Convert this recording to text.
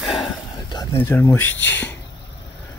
다 내 잘못이지.